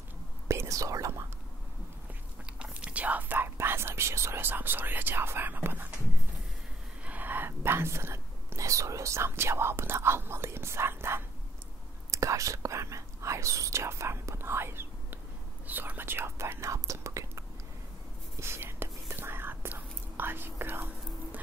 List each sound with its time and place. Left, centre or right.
0.5 s whispering: right
2.6 s whispering: centre
7.1 s whispering: right
12.1 s whispering: right